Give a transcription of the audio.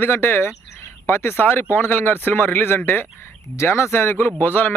ఎందుకంటే ప్రతిసారి పవన్ కళ్యాణ్ గారి సినిమా రిలీజ్ అంటే జన సైనికులు భుజాల మీద.